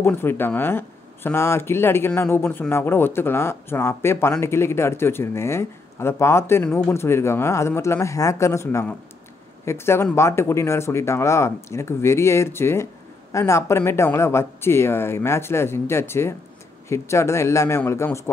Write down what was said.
நூபுன்னு சொல்லிட்டாங்க. ஸோ நான் கில்லு அடிக்கலைன்னா நூபுன்னு சொன்னால் கூட ஒத்துக்கலாம். ஸோ நான் அப்போயே 12 கில்லு கிட்டே அடித்து வச்சுருந்தேன். அதை பார்த்து என்ன நூபுன்னு சொல்லியிருக்காங்க. அது மட்டும் இல்லாமல் ஹேக்கர்னு சொன்னாங்க. ஹெக்ஸாகன் பாட்டு குட்டின்னு வேறு சொல்லிட்டாங்களா, எனக்கு வெறி ஆயிடுச்சு. அண்ட் அப்புறமேட்டு அவங்கள வச்சு மேட்ச்சில் செஞ்சாச்சு. ஹெட்ஷாட் தான் எல்லாமே அவங்களுக்கு. அவங்க.